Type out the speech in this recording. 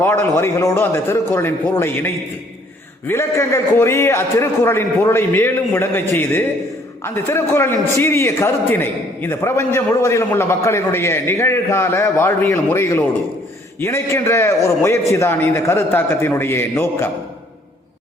பாடல் வரிகளோடு அந்த திருக்குறளின் பொருளை இணைத்து விளக்கங்கள் கூறி அத்திருக்குறளின் பொருளை மேலும் விளங்கச் செய்து அந்த திருக்குறளின் சீரிய கருத்தினை இந்த பிரபஞ்சம் முழுவதிலும் உள்ள மக்களினுடைய நிகழ்கால வாழ்வியல் முறைகளோடு இணைக்கின்ற ஒரு முயற்சி தான் இந்த கருத்தாக்கத்தினுடைய நோக்கம்.